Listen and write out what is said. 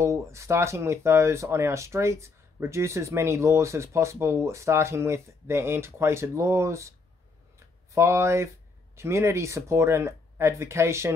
Starting with those on our streets. Reduce as many laws as possible, starting with the antiquated laws. 5. Community support and advocation.